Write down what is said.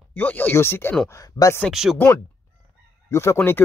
Yo site non. Baz 5 segond. Yo fè konnen ke.